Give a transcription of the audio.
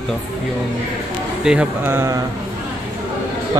Yung they have a